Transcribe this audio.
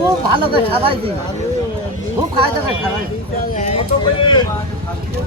খুব ভালো করে সাজাইছি, খুব কায়দা করে সাজাইছি।